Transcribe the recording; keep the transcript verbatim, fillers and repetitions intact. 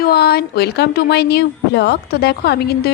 One welcome to my new vlog. তো দেখো, আমি কিন্তু